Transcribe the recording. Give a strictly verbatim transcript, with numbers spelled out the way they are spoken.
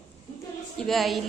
ಇದು.